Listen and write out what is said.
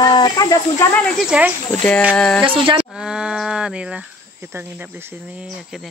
Jas hujan aja, Cek. Udah. Jas hujan. Ah, inilah kita nginap di sini akhirnya.